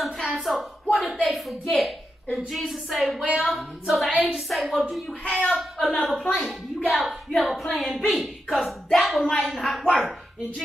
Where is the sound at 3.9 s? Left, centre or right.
Centre.